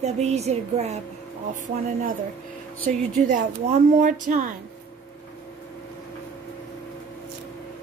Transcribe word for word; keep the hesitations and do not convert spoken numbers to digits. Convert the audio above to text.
They'll be easy to grab off one another. So you do that one more time.